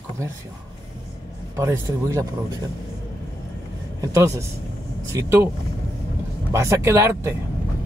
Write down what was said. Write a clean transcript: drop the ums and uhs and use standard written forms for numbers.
Comercio para distribuir la producción. Entonces, si tú vas a quedarte